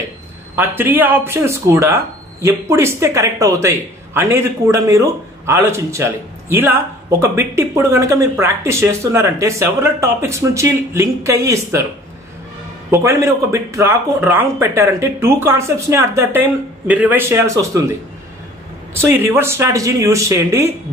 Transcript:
ఆ 3 ఆప్షన్స్ కూడా ఎప్పుడు ఇస్తే కరెక్ట్ అవుతాయి అనేది కూడా మీరు ఆలోచించాలి. ఇలా ఒక బిట్ ఇప్పుడు కనుక మీరు ప్రాక్టీస్ చేస్తున్నారంటే సెవరల్ టాపిక్స్ నుంచి లింక్ అయ్యి ఇస్తారు. ఒకవేళ మీరు ఒక బిట్ రాంగ్ పెట్టారంటే 2 కాన్సెప్ట్స్ని at the time మీరు రివైజ్ చేయాల్సి వస్తుంది. సో ఈ రివర్స్ స్ట్రాటజీని యూజ్ చేయండి.